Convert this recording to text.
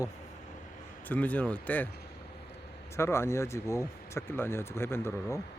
주문진 올 때 차로 안 이어지고 찻길로 안 이어지고 해변도로로.